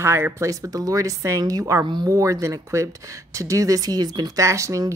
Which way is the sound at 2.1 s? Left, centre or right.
Right.